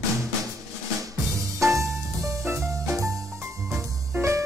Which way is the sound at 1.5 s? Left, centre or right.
Right.